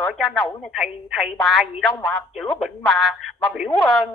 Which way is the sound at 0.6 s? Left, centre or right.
Centre.